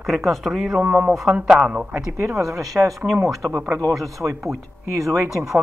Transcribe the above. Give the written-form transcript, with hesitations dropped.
К реконструируемому фонтану, а теперь возвращаюсь к нему, чтобы продолжить свой путь. He is waiting for.